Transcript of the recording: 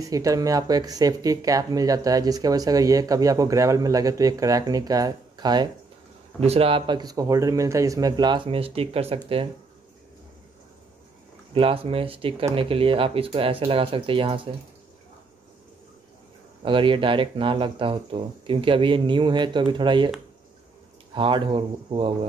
इस हीटर में आपको एक सेफ्टी कैप मिल जाता है, जिसके वजह से अगर ये कभी आपको ग्रेवल में लगे तो ये क्रैक नहीं खाए। दूसरा आपका इसको होल्डर मिलता है जिसमें ग्लास में स्टिक कर सकते हैं। ग्लास में स्टिक करने के लिए आप इसको ऐसे लगा सकते हैं यहाँ से, अगर ये डायरेक्ट ना लगता हो तो, क्योंकि अभी ये न्यू है तो अभी थोड़ा ये हार्ड हुआ हुआ है।